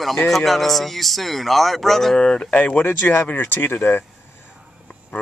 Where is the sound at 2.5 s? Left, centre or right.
Left.